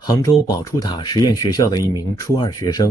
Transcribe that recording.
杭州宝珠塔实验学校的一名初二学生。